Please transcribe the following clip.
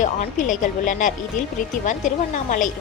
ஆண் பிள்ளைகள் உள்ளனர். இதில் பிரித்திவன் திருவண்ணாமலை.